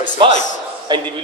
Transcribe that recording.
Pi and.